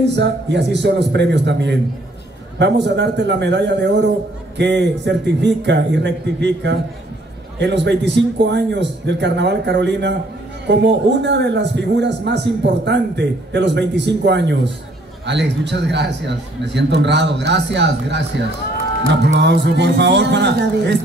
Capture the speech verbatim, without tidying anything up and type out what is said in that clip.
Y así son los premios también. Vamos a darte la medalla de oro que certifica y rectifica en los veinticinco años del Carnaval Carolina como una de las figuras más importantes de los veinticinco años. Alex, muchas gracias. Me siento honrado. Gracias, gracias. Un aplauso, por favor, para